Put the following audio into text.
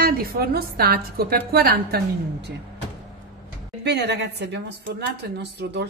Di forno statico per 40 minuti. Ebbene ragazzi, abbiamo sfornato il nostro dolce.